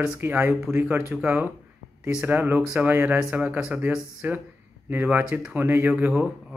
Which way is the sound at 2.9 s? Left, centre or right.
Right.